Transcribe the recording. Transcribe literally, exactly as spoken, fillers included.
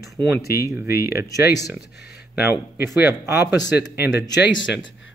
twenty, the adjacent. Now, if we have opposite and adjacent,